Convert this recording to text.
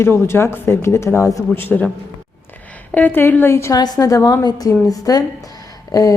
Olacak sevgili terazi burçları. Evet, Eylül ayı içerisinde devam ettiğimizde.